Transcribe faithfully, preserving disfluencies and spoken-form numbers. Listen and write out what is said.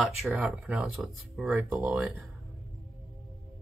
Not sure how to pronounce what's right below it.